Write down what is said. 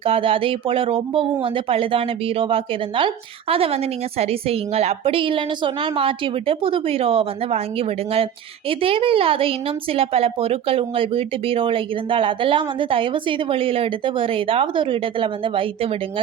அதே போல் ரொம்பவும் வந்து பழுதான பீரோவாக இருந்தால் அதை வந்து நீங்கள் சரி செய்யுங்கள். அப்படி இல்லைன்னு சொன்னால் மாற்றி விட்டு புது பீரோவை வந்து வாங்கி விடுங்கள். இது தேவையில்லாத இன்னும் சில பல பொருட்கள் உங்கள் வீட்டு பீரோவில் இருந்தால் அதெல்லாம் வந்து தயவு செய்து வெளியில் எடுத்து வேறு ஏதாவது ஒரு இடத்துல வந்து வைத்து விடுங்கள்.